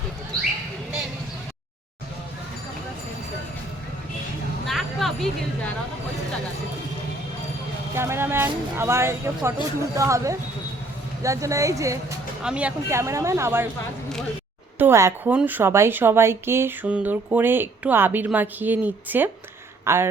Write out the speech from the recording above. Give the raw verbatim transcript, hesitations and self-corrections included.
Cameraman, আবার এদিকে photo তুলতে হবে, যার জন্য এই যে আমি এখন ক্যামেরাম্যান আবার। তো এখন সবাই সবাইকে সুন্দর করে একটু আবির মাখিয়ে নিচ্ছে আর।